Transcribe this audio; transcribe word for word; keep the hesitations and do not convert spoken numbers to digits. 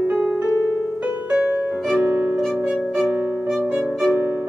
(no speech)